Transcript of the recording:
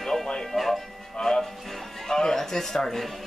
Okay, let's get started.